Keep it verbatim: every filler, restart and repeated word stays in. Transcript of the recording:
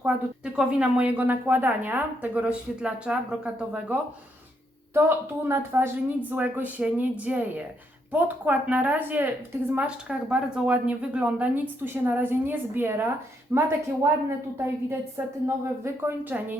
Podkładu, tylko wina mojego nakładania tego rozświetlacza brokatowego, to tu na twarzy nic złego się nie dzieje. Podkład na razie w tych zmarszczkach bardzo ładnie wygląda, nic tu się na razie nie zbiera. Ma takie ładne tutaj widać satynowe wykończenie.